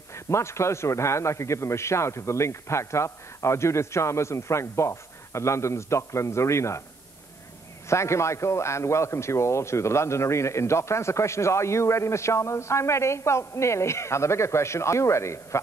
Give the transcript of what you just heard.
Much closer at hand, I could give them a shout if the link packed up, are Judith Chalmers and Frank Bough at London's Docklands Arena. Thank you, Michael, and welcome to you all to the London Arena in Docklands. The question is, are you ready, Miss Chalmers? I'm ready. Well, nearly. And the bigger question, are you ready for